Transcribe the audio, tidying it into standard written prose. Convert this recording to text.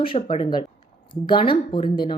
சந்தோஷப்படுங்கள். கனம் பொருந்தினவன்.